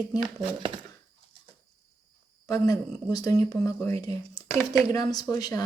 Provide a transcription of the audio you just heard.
Nyo po pag gusto nyo po mag-order. 50 grams po siya.